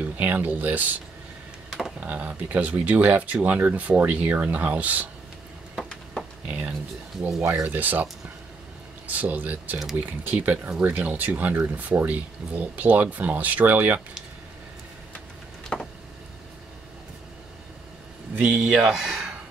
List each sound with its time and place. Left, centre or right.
0.0 s speech: right
2.0 s speech: right
6.4 s speech: right
15.7 s a sound: centre
18.4 s speech: centre